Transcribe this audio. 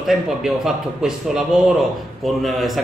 Tempo abbiamo fatto questo lavoro con